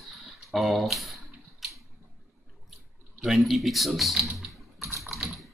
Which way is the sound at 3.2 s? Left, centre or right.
Centre.